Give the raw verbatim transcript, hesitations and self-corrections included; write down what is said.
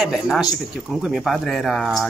Eh beh, nasce perché comunque mio padre era